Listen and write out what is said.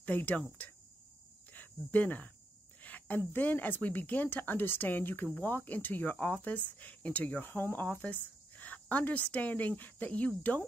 They don't. Binah. And then as we begin to understand, you can walk into your office, into your home office, understanding that you don't